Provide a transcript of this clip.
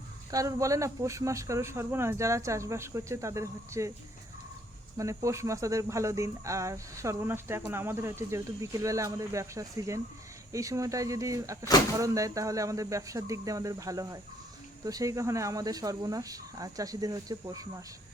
কারোর বলে না পৌষ মাস, কারোর সর্বনাশ। যারা চাষবাস করছে তাদের হচ্ছে মানে পৌষ মাস তাদের ভালো দিন, আর সর্বনাশটা এখন আমাদের হচ্ছে, যেহেতু বিকেলবেলা আমাদের ব্যবসার সিজন, এই সময়টায় যদি আকাশে ধরন দেয় তাহলে আমাদের ব্যবসার দিক দিয়ে আমাদের ভালো হয়। তো সেই কারণে আমাদের সর্বনাশ, আর চাষিদের হচ্ছে পৌষ মাস।